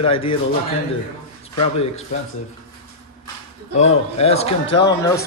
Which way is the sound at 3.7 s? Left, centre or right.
Centre.